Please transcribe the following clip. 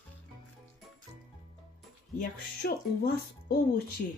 Якщо у вас овочі